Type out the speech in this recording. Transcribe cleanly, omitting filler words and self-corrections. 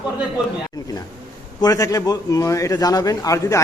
কিনা করে থাকলে এটা জানাবেন। আর যদি